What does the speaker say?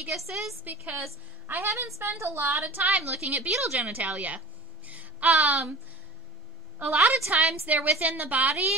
Aegasus, because I haven't spent a lot of time looking at beetle genitalia. A lot of times they're within the body,